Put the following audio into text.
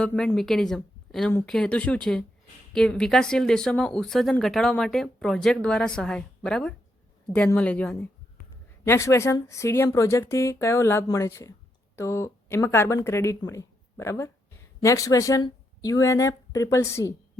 Development mechanism, એનો મુખ્ય હેતુ શું છે? કે વિકાસશીલ દેશોમાં ઉત્સર્જન ઘટાડવા માટે પ્રોજેક્ટ દ્વારા સહાય, બરાબર? ધ્યાનમાં લેજો આને. Next question, CDM પ્રોજેક્ટથી કયો લાભ મળે છે? તો એમાં કાર્બન ક્રેડિટ મળે, બરાબર? Next question, UNFCCC.